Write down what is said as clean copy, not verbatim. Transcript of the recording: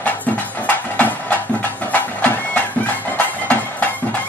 (no speech)